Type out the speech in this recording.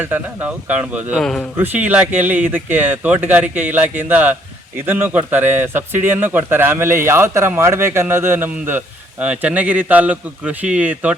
ಅನ್ನ ನಾವು ಕಾಣ್ಬೋದು. ಕೃಷಿ ಇಲಾಖೆಯಲ್ಲಿ ಇದಕ್ಕೆ ತೋಟಗಾರಿಕೆ ಇಲಾಖೆಯಿಂದ ಇದನ್ನು ಕೊಡ್ತಾರೆ, ಸಬ್ಸಿಡಿಯನ್ನು ಕೊಡ್ತಾರೆ. ಆಮೇಲೆ ಯಾವ ತರ ಮಾಡ್ಬೇಕನ್ನೋದು ನಮ್ದು ಚನ್ನಗಿರಿ ತಾಲೂಕು ಕೃಷಿ ತೋಟ.